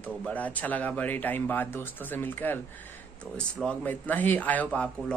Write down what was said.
तो बड़ा अच्छा लगा बड़े टाइम बाद दोस्तों से मिलकर। तो इस व्लॉग में इतना ही। I hope आपको व्लॉग।